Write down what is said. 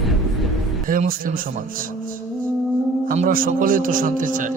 হে মুসলিম সমাজ, আমরা সকলেই তো শান্তি চাই।